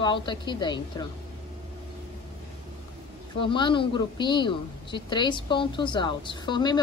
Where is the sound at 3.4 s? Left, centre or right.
Centre.